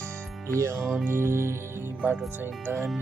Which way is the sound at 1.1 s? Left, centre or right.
Right.